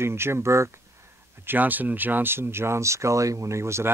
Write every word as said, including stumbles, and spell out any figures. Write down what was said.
Jim Burke at Johnson and Johnson, John Scully when he was at